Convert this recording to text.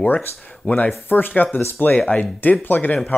Works. When I first got the display, I did plug it in and power